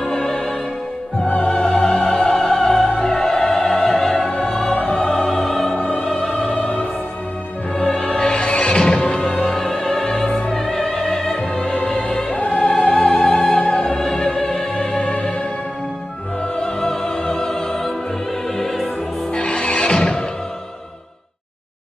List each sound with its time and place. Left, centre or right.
0.0 s music: centre
1.2 s opera: left
1.6 s opera: centre
4.5 s music: centre
4.7 s music: centre
5.9 s opera: centre
7.7 s music: centre
8.2 s music: left
12.5 s opera: centre
16.5 s opera: centre
19.3 s music: left